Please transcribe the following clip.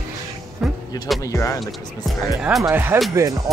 You told me you are in the Christmas spirit. I am. I have been.